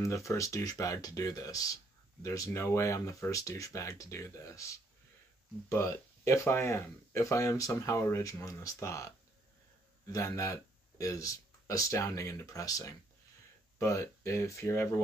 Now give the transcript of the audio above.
The first douchebag to do this. There's no way I'm the first douchebag to do this. But if I am somehow original in this thought, then that is astounding and depressing. But if you're ever